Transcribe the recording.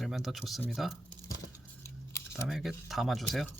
열면 더 좋습니다. 그 다음에 이렇게 담아주세요.